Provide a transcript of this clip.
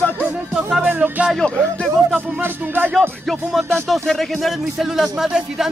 Que en esto saben lo callo. ¿Te gusta fumarte un gallo? Yo fumo tanto, se regeneran mis células madres y dan.